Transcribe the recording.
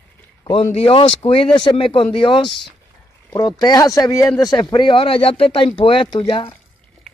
Con Dios, cuídeseme con Dios. Protéjase bien de ese frío. Ahora ya te está impuesto ya.